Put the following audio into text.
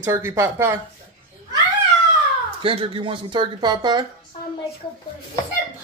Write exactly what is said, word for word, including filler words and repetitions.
Turkey pot pie? Ah! Kendrick, you want some turkey pot pie? Um,